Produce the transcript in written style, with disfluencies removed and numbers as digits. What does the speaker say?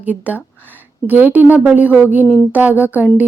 ಗೇಟಿನ ಬಳಿ ಹೋಗಿ ನಿಂತಾಗ ಕಂಡಿದ್ದು.